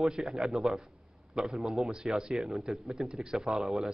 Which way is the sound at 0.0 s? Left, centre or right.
Centre.